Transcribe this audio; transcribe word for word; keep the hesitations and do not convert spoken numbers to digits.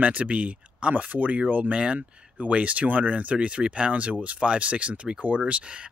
Meant to be, I'm a forty-year-old man who weighs two hundred thirty-three pounds, who was five, six and three quarters.